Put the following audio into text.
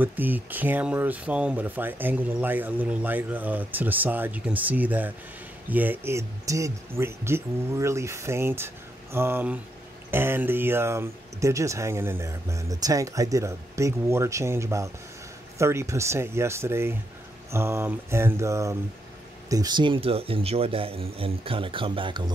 With the camera's phone, but if I angle the light a little light to the side, you can see that, yeah, it did get really faint. And they're just hanging in there, man. The tank, I did a big water change, about 30% yesterday, and they've seemed to enjoy that and kind of come back a little.